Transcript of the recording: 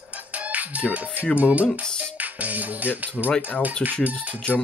Give it a few moments and we'll get to the right altitude to jump.